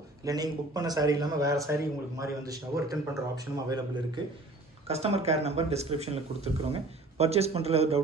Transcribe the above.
இல்லை நீங்கள் புக் பண்ண சாரீ இல்லாமல் வேறு சாரீ உங்களுக்கு மாதிரி வந்துச்சுனாவோ ரிட்டர்ன் பண்ணுற ஆப்ஷனும் அவைலபிள் இருக்குது. Customer care number டிஸ்கிரிப்ஷனில் கொடுத்துருக்குறோங்க. பர்ச்சேஸ் பண்ணுறது.